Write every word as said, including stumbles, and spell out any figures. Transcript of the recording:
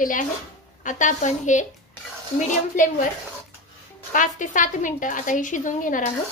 आहे. आता आपण हे मीडियम फ्लेमवर पाच ते सात मिनिटं आता हे शिजवून घेणार आहोत.